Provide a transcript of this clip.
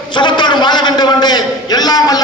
சுகத்தோடும் வாழ வேண்டும் என்று எல்லாம் வல்ல.